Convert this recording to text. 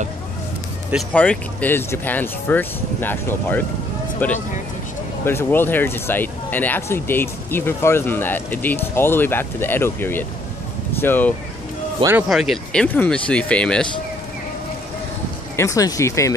This park is Japan's first national park. It's a World Heritage too. But it's a World Heritage Site, and it actually dates even farther than that. It dates all the way back to the Edo period. So, Ueno Park is infamously famous.